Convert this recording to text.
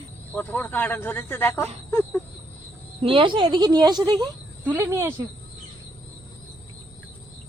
কত বড় কাঁকড়া ধরেছে দেখো। নিয়ে এসো এদিকে, নিয়ে এসো দেখি, তুলে নিয়ে এসো।